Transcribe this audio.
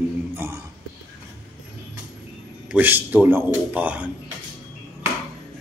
Pwesto na uupahan.